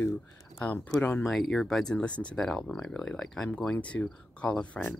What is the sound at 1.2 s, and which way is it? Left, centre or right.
Speech, centre.